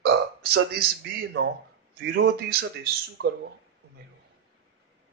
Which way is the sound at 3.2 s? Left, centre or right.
Right.